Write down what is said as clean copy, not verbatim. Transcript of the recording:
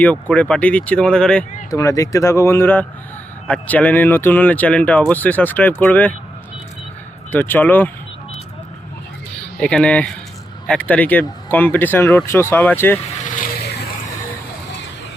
করে পাঠিয়ে দিচ্ছি তোমাদের ঘরে, তোমরা দেখতে থাকো বন্ধুরা। আর চ্যানেলে নতুন হলে চ্যানেলটা অবশ্যই সাবস্ক্রাইব করবে। তো চলো, এখানে 1 তারিখে competition, road show সব আছে।